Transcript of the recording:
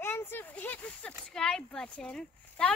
And so hit the subscribe button. That